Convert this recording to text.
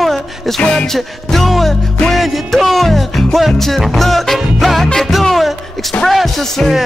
It's what you're doing when you're doing what you look like you're doing. Express yourself.